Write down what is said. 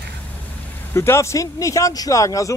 Du darfst hinten nicht anschlagen, also.